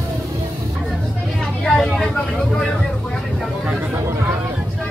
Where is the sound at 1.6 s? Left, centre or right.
Centre.